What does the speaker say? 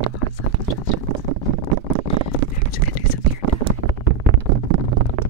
Do always love suggestions. Now we're just gonna do some ear tapping.